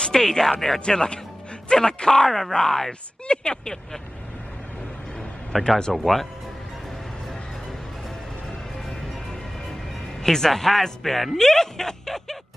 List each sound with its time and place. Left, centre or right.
0.0 s speech: centre
0.7 s speech: left
2.9 s speech: left
5.5 s speech: centre
10.2 s speech: centre